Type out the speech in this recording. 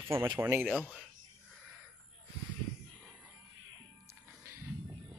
Form a tornado.